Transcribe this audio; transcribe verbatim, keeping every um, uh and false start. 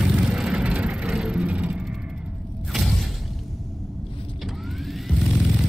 (no speech)